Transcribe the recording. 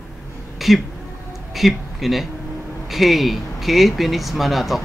Keep, keep ឃើញទេ K K ពេលនេះស្មើនឹងអក្សរ។